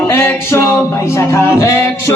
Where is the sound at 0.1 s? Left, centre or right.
Left.